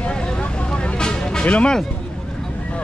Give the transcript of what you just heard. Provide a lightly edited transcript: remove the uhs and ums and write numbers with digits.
Hello, Mal.